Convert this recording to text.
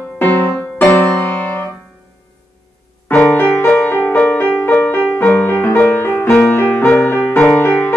(no speech)